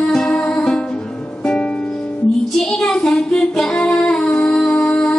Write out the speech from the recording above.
虹が咲くから。